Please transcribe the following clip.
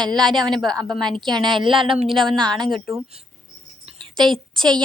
എല്ലാവരും അവനെ അപമാനിക്കുകയാണ്. എല്ലാവരുടെ മുന്നിലും അവൻ നാണം കെട്ടു. ചെയ്യാൻ.